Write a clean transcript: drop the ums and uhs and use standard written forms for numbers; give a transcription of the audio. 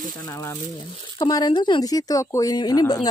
Itu kan alami ya. Kemarin tuh yang di situ aku ini nggak.